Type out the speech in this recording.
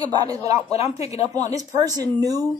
About is what I'm picking up on, this person knew.